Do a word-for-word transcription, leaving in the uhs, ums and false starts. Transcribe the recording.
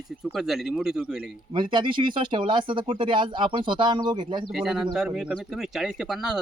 चूकच झाली, ती मोठी चूक झाली. म्हणजे त्या दिवशी विश्वास ठेवला असता तर कुठेतरी आज आपण स्वतः अनुभव घेतला असता तर बोलायची गरज पडली त्याच्यानंतर मी कमीत कमी चाळीस ते पन्नास.